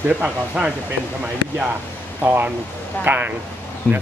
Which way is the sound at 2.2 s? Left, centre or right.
Right.